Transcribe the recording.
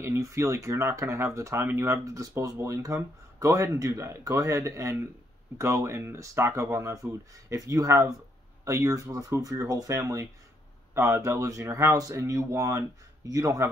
And you feel like you're not going to have the time and you have the disposable income, go ahead and do that. Go ahead and go and stock up on that food. If you have a year's worth of food for your whole family that lives in your house and you don't have